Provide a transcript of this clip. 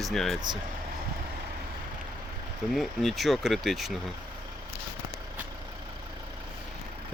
Відрізняється. Тому нічого критичного.